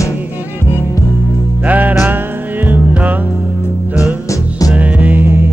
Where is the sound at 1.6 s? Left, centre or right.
Right.